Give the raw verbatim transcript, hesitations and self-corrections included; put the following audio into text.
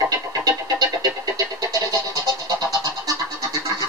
(no speech)